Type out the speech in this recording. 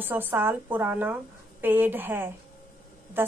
100 साल पुराना पेड़ है।